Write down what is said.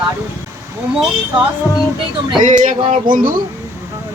দারুণ। মোমো, সস তিনটেই তোমরা এই এক আমার বন্ধু।